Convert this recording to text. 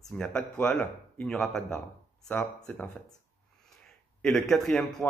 S'il n'y a pas de poils, il n'y aura pas de barbe. Ça, c'est un fait. Et le quatrième point